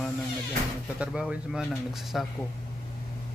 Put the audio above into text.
Manang nagtatrabaho yun si Manang, nagsasako.